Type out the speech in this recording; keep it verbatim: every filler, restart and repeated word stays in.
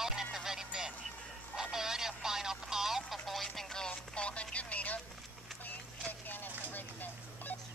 At the ready bench. Third and final call for boys and girls four hundred meter. Please check in at the ready bench.